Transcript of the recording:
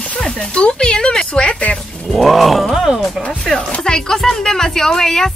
Suéter. Tú pidiéndome suéter. Wow. Oh, gracias. O sea, hay cosas demasiado bellas.